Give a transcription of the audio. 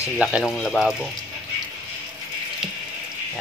Ang laki ng lababo.